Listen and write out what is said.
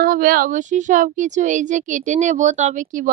হবে। অবশ্যই সব কিছু এই যে কেটে নেব, তবে কি।